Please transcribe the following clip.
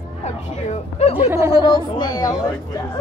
How cute. With the little snail.